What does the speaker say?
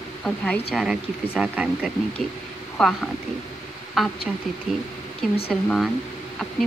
और भाईचारा की फ़िज़ा कायम करने के ख्वाहां थे। आप चाहते थे कि मुसलमान अपने।